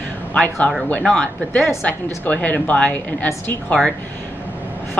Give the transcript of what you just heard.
iCloud or whatnot. But this, I can just go ahead and buy an SD card.